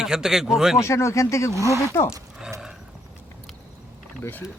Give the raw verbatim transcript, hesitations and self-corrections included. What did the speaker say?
এখান থেকে ঘুরে নি। পোষেন ওইখান থেকে ঘুরবে তো বেশি।